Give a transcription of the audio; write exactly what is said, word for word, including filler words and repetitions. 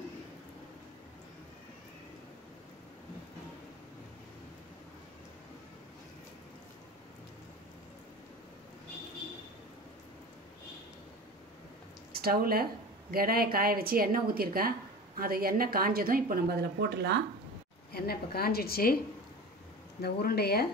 ஸ்டவ்வில் கடாயை காய வச்சு எண்ணெய் ஊற்றிருக்கேன். அது எண்ணெய் காஞ்சதும் இப்போ நம்ம அதில் போட்டுடலாம். எண்ணெய் இப்போ காஞ்சிடுச்சு. இந்த உருண்டையை.